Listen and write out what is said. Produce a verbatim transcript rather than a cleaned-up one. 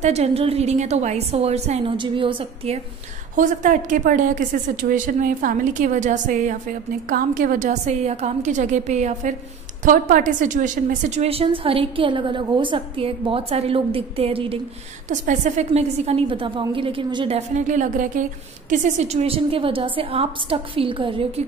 है general reading है तो vice versa energy भी हो सकती है। हो सकता है अटके पड़े हैं किसी सिचुएशन में, फैमिली की वजह से या फिर अपने काम के वजह से या काम की जगह पे या फिर third party situation में। सिचुएशंस हर एक की अलग अलग हो सकती है, बहुत सारे लोग दिखते हैं रीडिंग, तो स्पेसिफिक मैं किसी का नहीं बता पाऊंगी, लेकिन मुझे डेफिनेटली लग रहा है कि किसी सिचुएशन की वजह से आप स्टक फील कर रहे हो।